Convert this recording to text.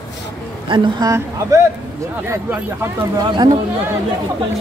Ano ha? Ano?